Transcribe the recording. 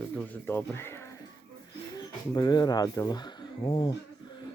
Дуже добрий. Би радила. О,